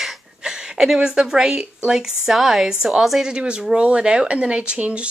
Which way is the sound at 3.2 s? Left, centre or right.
Centre.